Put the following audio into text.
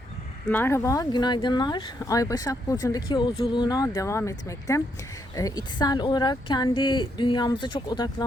Merhaba, günaydınlar. Ay Başak Burcu'ndaki yolculuğuna devam etmekte. İçsel olarak kendi dünyamıza çok odaklandık.